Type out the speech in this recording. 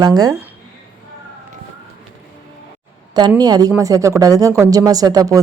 தண்ணி அதிகமாக சேர்க்கக்கூடாதுங்க, கொஞ்சமாக சேர்த்தா போதும்.